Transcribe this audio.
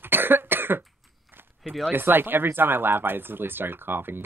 Hey, do you like It's like every time I laugh, I instantly start coughing.